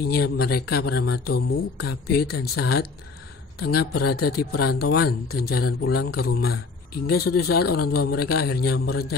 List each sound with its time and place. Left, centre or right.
0.0 s speech: left